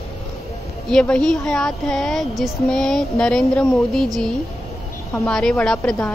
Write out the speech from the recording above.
ये वही हयात है जिसमें नरेंद्र मोदी जी हमारे वड़ा प्रधान।